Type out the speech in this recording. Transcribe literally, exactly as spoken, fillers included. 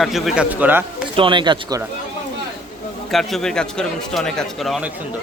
কারচুপির কাজ করা, স্টোনে কাজ করা, কারচুপির কাজ করা এবং স্টোনে কাজ করা, অনেক সুন্দর।